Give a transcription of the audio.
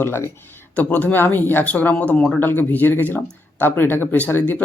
লাগে। তো প্রথমে আমি 100 গ্রাম মতো মটর ডালকে ভিজিয়ে রেখেছিলাম, তারপরে এটাকে প্রেসারে দিয়ে।